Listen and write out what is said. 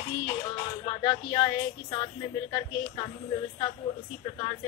भी वादा किया है कि साथ में मिलकर के कानून व्यवस्था को इसी प्रकार से।